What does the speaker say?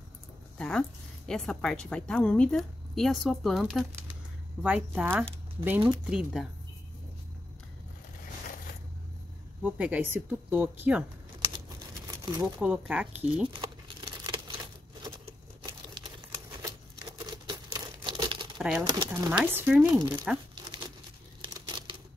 Tá? Essa parte vai tá úmida e a sua planta vai tá bem nutrida. Vou pegar esse tutô aqui, ó, e vou colocar aqui. Pra ela ficar mais firme ainda, tá?